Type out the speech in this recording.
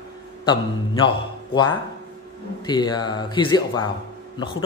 Tầm nhỏ quá thì khi rượu vào nó không.